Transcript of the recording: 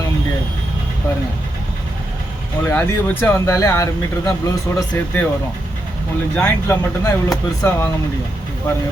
முடியாது. பாருங்கள், உங்களுக்கு அதிகபட்சம் வந்தாலே 6 மீட்டர் தான் ப்ளவுஸோடு சேர்த்தே வரும். உங்களுக்கு ஜாயிண்ட்டில் மட்டும்தான் இவ்வளோ பெருசாக வாங்க முடியும். பாருங்கள்.